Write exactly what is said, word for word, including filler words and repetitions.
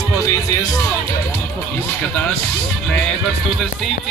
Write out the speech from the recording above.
Pozīcijas. Izskatās, nē, Edvards Tuters.